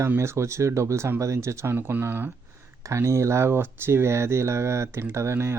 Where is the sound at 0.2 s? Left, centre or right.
Right.